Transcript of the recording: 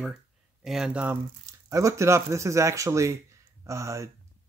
And I looked it up. This is actually